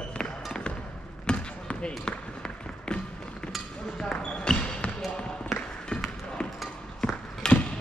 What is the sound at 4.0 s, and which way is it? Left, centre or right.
Basketball bounce, centre.